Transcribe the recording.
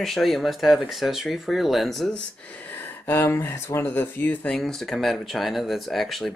To show you a must-have accessory for your lenses. It's one of the few things to come out of China that's actually